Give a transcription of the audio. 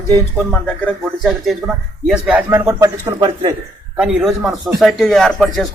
చేయించుకొని మన దగ్గర గొడ్డు చాకరీ చేయించుకున్న ఎస్ యాజమాన్యం కూడా పట్టించుకునే పరిస్థితి లేదు. కానీ ఈ రోజు మన సొసైటీ ఏర్పాటు చేసుకుని.